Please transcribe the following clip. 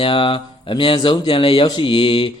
များ အမြန်ဆုံးပြန်လည်ရောက်ရှိရေး။